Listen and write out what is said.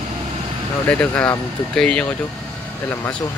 Rồi, đây được làm từ kỳ nha cô chú. Đây là mã số.